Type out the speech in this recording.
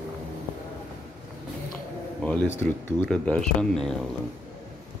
Olha a estrutura da janela.